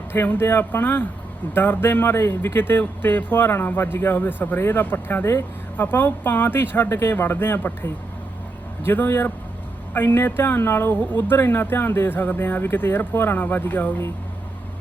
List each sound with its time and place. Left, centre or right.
0.1 s speech: left